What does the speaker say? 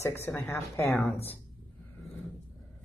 6.5 pounds.